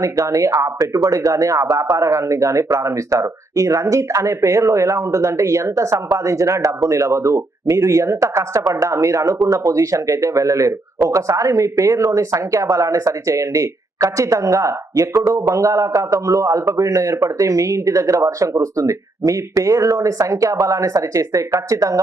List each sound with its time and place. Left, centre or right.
0.0 s a man's voice: right